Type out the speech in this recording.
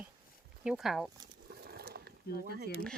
หิวข้าว อยู่จะเสียง